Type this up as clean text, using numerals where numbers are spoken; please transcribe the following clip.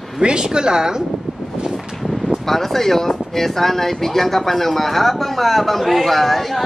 Wish ko lang para sa iyo, eh sana bigyan ka pa ng mahabang mahabang buhay.